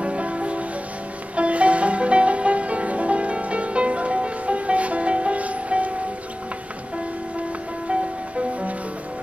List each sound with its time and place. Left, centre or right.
0.0 s music: right
7.9 s music: right